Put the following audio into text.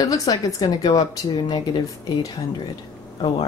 It looks like it's going to go up to negative 800 ORS.